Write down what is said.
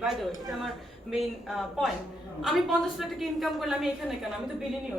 By the way, এটা আমার main point. আমি 50 লাখ টাকা ইনকাম করলে আমি এখানে কেন? আমি তো বিলিয়নিয়ার।